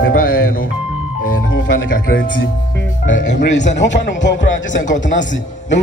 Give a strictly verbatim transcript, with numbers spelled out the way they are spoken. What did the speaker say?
Mebaeɛ no, ne ho fa ne kakra nti mmerɛ yi sɛ ne ho fa no mpɔn koraa gye sɛ nka ɔtena ase.